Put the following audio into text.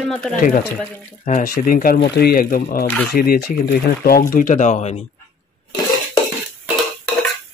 ঠিক আছে, হ্যাঁ সেদিনকার মতোই একদম বসিয়ে দিয়েছি, কিন্তু এখানে টক দইটা দেওয়া হয়নি।